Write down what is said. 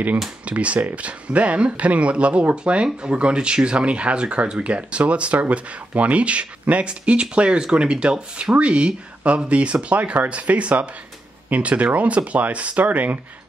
To be saved. Then, depending what level we're playing, we're going to choose how many hazard cards we get. So let's start with one each. Next, each player is going to be dealt 3 of the supply cards face up into their own supply, starting